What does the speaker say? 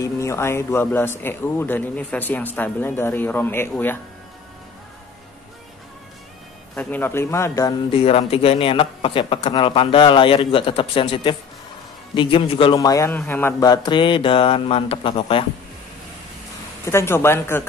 MIUI 12 EU dan ini versi yang stabilnya dari ROM EU ya. Redmi Note 5 dan di RAM 3 ini enak pakai kernel Panda, layar juga tetap sensitif. Di game juga lumayan hemat baterai dan mantap lah pokoknya. Kita cobain ke